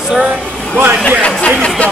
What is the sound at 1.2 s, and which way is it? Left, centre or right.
Speech, left.